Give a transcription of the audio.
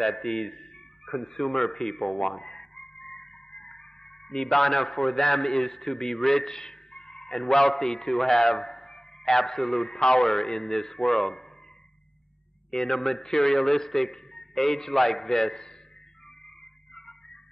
That these consumer people want. Nibbana for them is to be rich and wealthy, to have absolute power in this world. In a materialistic age like this,